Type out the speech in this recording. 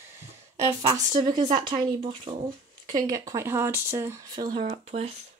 faster because that tiny bottle can get quite hard to fill her up with.